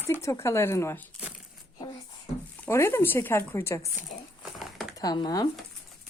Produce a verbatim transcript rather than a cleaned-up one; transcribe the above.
Tokaların var. Evet. Oraya da mı şeker koyacaksın? Evet. Tamam.